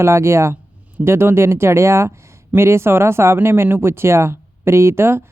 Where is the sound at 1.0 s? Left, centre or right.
Right.